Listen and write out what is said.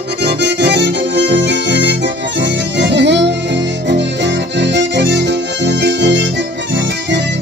(no speech)